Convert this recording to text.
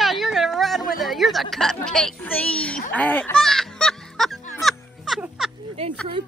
You're gonna run with it. You're the cupcake thief. In true